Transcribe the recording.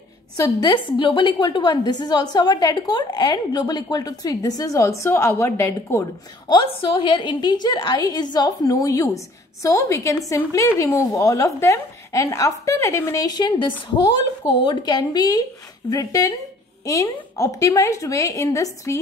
So this global equal to 1, this is also our dead code, and global equal to 3, this is also our dead code. Also here integer I is of no use. So we can simply remove all of them, and after elimination this whole code can be written in optimized way in this three.